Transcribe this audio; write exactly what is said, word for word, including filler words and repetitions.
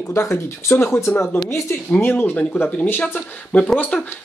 Никуда ходить. Все находится на одном месте, не нужно никуда перемещаться. Мы просто